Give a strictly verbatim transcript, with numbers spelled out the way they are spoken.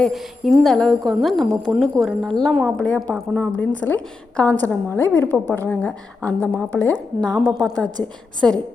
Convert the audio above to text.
இந்த அளவுக்கு வந்து நம்ம பொண்ணுக்கு ஒரு நல்ல மாப்பிள்ளையாக பார்க்கணும் அப்படின்னு சொல்லி காஞ்சனமாலை விருப்பப்படுறாங்க. அந்த மாப்பிள்ளையை நாம் பார்த்தாச்சு. சரி.